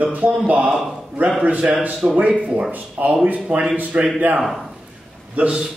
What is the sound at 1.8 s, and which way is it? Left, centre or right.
A man's voice, right.